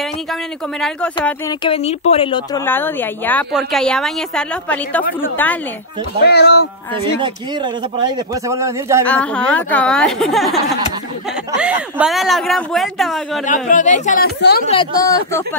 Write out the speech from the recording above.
Venir caminando y comer algo, se va a tener que venir por el otro lado de allá, porque allá van a estar los palitos frutales. Pero se viene aquí, regresa por ahí, después se vuelve a venir, ya se viene comiendo. Cabal. Va a dar la gran vuelta, va gordo. Aprovecha la sombra de todos estos palitos.